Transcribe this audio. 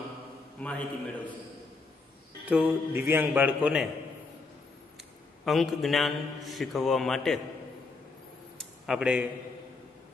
માહિતી મેળવશું. તો દિવ્યાંગ બાળકોને અંક જ્ઞાન શીખવવા માટે આપણે.